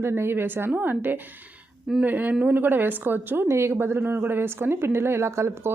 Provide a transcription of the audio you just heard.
నెయ్యి వేసాను. అంటే నూనె కూడా వేసుకోవచ్చు, నెయ్యికి బదులు నూనె కూడా వేసుకొని పిండిలో ఇలా కలుపుకోవచ్చు.